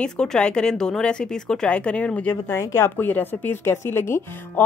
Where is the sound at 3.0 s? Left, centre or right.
Left.